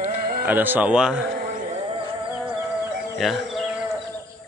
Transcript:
Ada sawah ya.